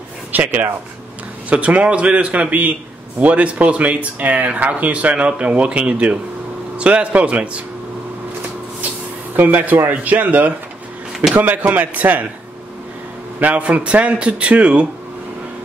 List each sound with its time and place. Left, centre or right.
0.3 s speech: right
1.5 s speech: right
9.3 s speech: right
13.4 s speech: right